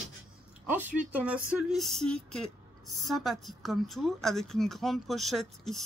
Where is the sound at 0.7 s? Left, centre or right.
Centre.